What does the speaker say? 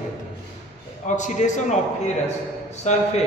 Oxidation of ferrous sulphate.